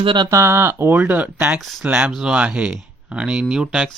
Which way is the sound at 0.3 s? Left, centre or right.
Right.